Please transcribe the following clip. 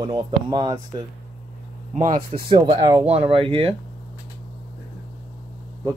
Off the monster, monster silver arowana right here. Look.